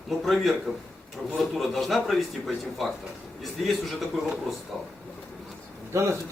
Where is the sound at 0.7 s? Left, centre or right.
Centre.